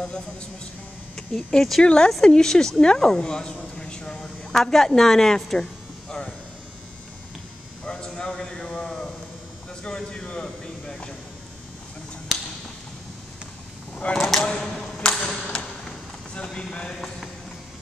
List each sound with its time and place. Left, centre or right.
0.0 s a woman's voice: centre
3.7 s a sound: centre
4.6 s speech: centre
7.8 s a woman's voice: centre
13.9 s speech: left
14.2 s a woman's voice: centre
14.5 s a sound: left
16.3 s speech: centre
16.9 s speech: centre